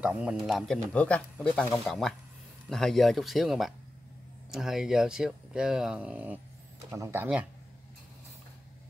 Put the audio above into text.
Cộng mình làm trên Bình Phước á, cái bếp ăn công cộng á, nó hơi dơ chút xíu các bạn, nó hơi dơ xíu chứ mình thông cảm nha.